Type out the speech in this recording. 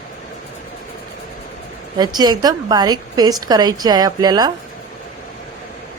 याची एकदम बारीक पेस्ट करायची आहे आपल्याला.